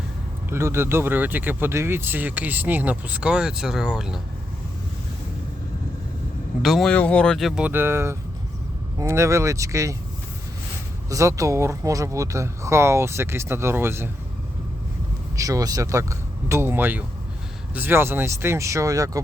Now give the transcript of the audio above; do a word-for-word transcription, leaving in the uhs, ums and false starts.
Люди добрі, ви тільки подивіться, який сніг напускається реально. Думаю, в городі буде невеличкий затор, може бути, хаос якийсь на дорозі. Чогось я так думаю. Зв'язаний з тим, що якоби.